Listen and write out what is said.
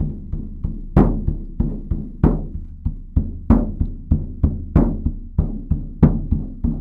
(no speech)